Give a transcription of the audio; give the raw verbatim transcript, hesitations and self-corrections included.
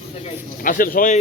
আসেন সবাই।